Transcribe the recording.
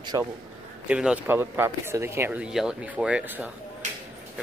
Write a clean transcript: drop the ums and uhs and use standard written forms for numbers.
Trouble. Even though it's public property, so they can't really yell at me for it. So.